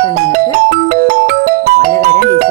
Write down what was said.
നിങ്ങൾക്ക് പലതരം.